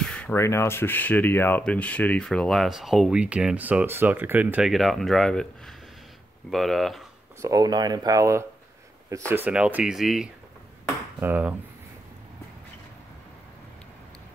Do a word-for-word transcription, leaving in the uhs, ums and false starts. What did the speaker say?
Right now it's just shitty out. Been shitty for the last whole weekend, so it sucked. I couldn't take it out and drive it. But uh, it's an oh nine Impala. It's just an L T Z. Uh,